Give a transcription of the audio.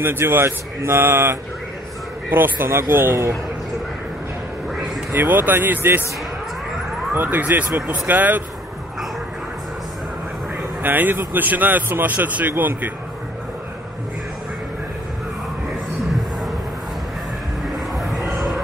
Надевать просто на голову. И вот они здесь, вот их здесь выпускают. И они тут начинают сумасшедшие гонки.